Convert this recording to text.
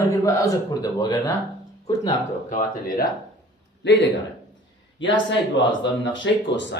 وەرگربا ئەوجە کورت دەبوو، ئەگەر نا کورت نابتەوە. کەواتە لێرە لێی دەگەڕێ. یاسای دوازدەم نەخشەی cosine.